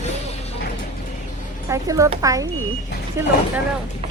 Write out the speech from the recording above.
ไปขึ้นรถไป ขึ้นรถแล้วเร็ว